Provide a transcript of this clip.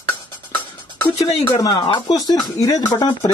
कुछ नहीं करना, आपको सिर्फ इरेज बटन।